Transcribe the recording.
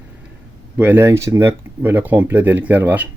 Bu eleğin içinde böyle komple delikler var.